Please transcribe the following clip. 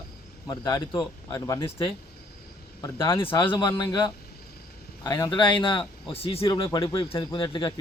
మరి దాడితో ఆయన మరణిస్తే, మరి దాన్ని సహజ మరణంగా ఆయన అంతటా ఆయన ఒక సీసీ రూమ్లో పడిపోయి చనిపోయినట్లుగా.